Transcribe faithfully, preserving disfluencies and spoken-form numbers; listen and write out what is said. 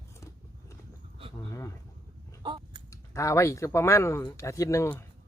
อืม ถ้าไว้อีกประมาณอาทิตย์หนึ่ง